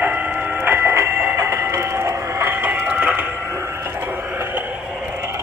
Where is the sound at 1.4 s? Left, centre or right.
Right.